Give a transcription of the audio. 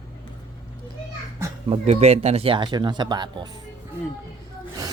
Magbebenta na si Asyo ng sapatos.